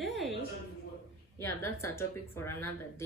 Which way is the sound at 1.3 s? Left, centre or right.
Centre.